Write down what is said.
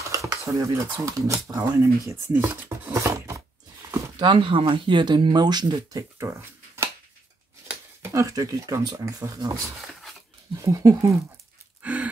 Das soll ja wieder zugehen, das brauche ich nämlich jetzt nicht. Okay. Dann haben wir hier den Motion Detector. Ach, der geht ganz einfach raus.